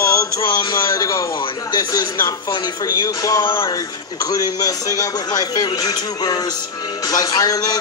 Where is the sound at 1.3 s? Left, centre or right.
Left.